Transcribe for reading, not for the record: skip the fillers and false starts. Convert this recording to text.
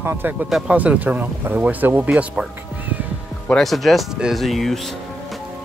Contact with that positive terminal, otherwise there will be a spark. What I suggest is you use